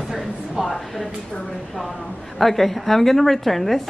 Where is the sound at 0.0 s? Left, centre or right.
Centre.